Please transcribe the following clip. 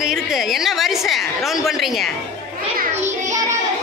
இருக்கு. என்ன வரிசை ரவுண்ட் பண்ணுறீங்க?